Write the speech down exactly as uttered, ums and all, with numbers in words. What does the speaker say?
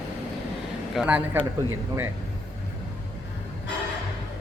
ก็นานนะครับแต่เพิ่งเห็นครั้งแรก